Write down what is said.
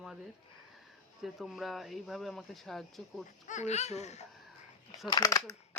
তোমাদের যে তোমরা এইভাবে আমাকে সাহায্য করেছো। সচরাচর।